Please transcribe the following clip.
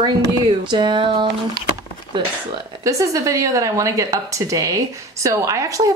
Bring you down this way. This is the video that I want to get up today. So I actually have